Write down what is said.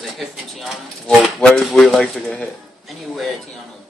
A hit from Tiana. Well, where would you like to get hit? Anywhere, Tiana.